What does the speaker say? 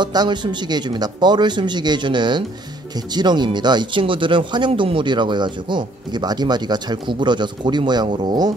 땅을 숨쉬게 해줍니다. 뻘을 숨쉬게 해주는 갯지렁이입니다. 이 친구들은 환형동물이라고 해가지고 이게 마디마디가 잘 구부러져서 고리 모양으로